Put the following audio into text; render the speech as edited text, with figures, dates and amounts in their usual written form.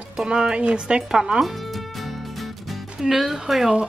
Nötterna i en stekpanna. Nu har jag